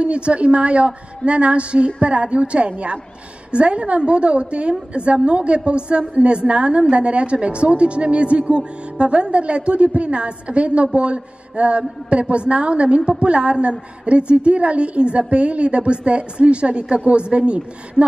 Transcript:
Imajo na naši paradi učenja. Zdajle vam bodo o tem za mnoge povsem neznanem, da ne rečem eksotičnem jeziku, pa vendarle tudi pri nas vedno bolj prepoznavnem in popularnem, recitirali in zapeli, da boste slišali, kako zveni. No,